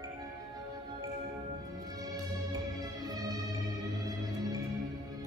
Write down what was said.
(no speech)